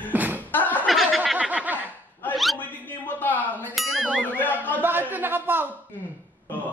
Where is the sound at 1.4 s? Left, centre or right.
Centre.